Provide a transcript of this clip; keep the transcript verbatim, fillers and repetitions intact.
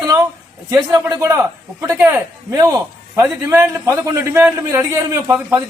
చేసినప్పటికి కూడా ఇప్పటికే మేము పది డిమాండ్లు, పదకొండు డిమాండ్లు మీరు అడిగారు. మేము పది పది.